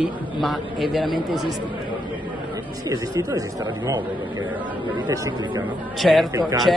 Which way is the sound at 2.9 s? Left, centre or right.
Centre.